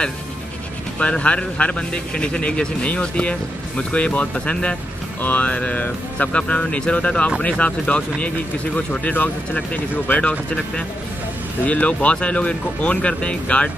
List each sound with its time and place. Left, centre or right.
0.9 s a man's voice: left
11.6 s a man's voice: left